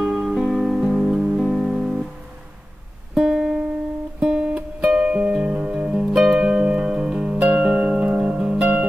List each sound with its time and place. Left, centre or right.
0.0 s music: centre
3.2 s music: centre